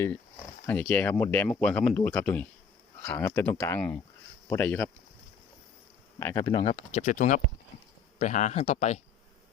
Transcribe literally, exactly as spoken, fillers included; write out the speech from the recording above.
ห้างใหญ่แก่ครับมดแดงมากวนครับมันดูดครับตรงนี้ขางครับแต่ตรงกลางพอได้อยู่ครับ ไปครับพี่น้องครับเก็บเสร็จถุงครับ ไปหาห้างต่อไป